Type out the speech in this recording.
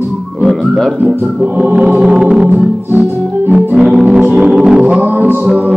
Lo voy a adelantar.